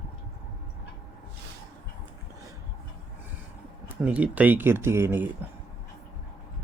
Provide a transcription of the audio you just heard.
இன்றைக்கி தை கிருத்திகை. இன்றைக்கி.